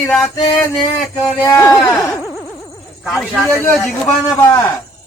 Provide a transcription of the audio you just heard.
રાતે ને કર્યા. પૂછી લેજો જીગુબાના બા.